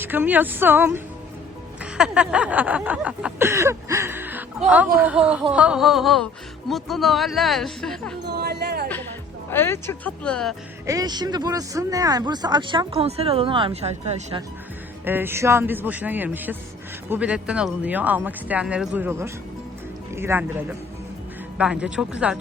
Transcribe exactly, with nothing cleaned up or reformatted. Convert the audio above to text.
Aşkım yasım. Ho ho ho ho. Ho ho ho. Mutlu Noeller. Mutlu Noeller arkadaşlar. Evet, çok tatlı. E, şimdi burası ne yani? Burası akşam konser alanı varmış arkadaşlar. E, şu an biz boşuna girmişiz. Bu biletten alınıyor. Almak isteyenlere duyurulur. Bilgilendirelim. Bence çok güzel.